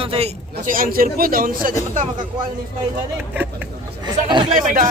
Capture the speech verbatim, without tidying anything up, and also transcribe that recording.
Kasi answer po, daon sa di ba ta makakuha ni style ni. Usa ka maglay.